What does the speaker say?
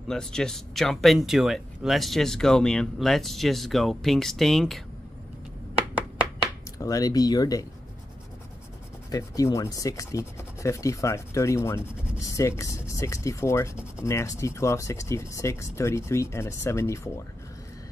Let's just jump into it. Let's just go, man. Let's just go. Pink Stink. Let it be your day. 51, 60, 55, 31, 6, 64, nasty, 12, 66, 33, and a 74.